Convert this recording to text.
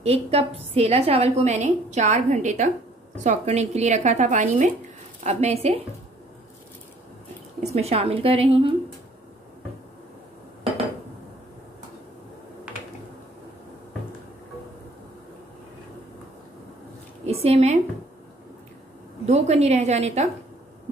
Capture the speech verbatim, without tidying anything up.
एक कप सेला चावल को मैंने चार घंटे तक सॉक करने के लिए रखा था पानी में। अब मैं इसे इसमें शामिल कर रही हूँ। इसे मैं दो कनी रह जाने तक।